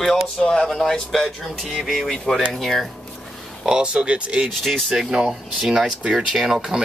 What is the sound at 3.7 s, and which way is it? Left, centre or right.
Speech, centre.